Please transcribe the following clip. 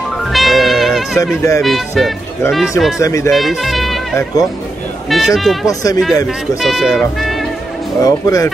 Sammy Davis, grandissimo Sammy Davis, ecco, mi sento un po' Sammy Davis questa sera. Oppure nel